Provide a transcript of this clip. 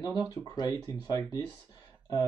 In order to create, in fact, this,